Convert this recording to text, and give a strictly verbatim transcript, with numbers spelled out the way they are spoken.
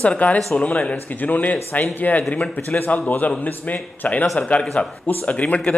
सरकार है Solomon islands की, जिन्होंने साइन किया है एग्रीमेंट पिछले साल दो हज़ार उन्नीस में चाइना सरकार के साथ। उस एग्रीमेंट के।